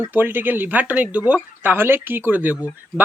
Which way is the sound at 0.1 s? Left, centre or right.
Right.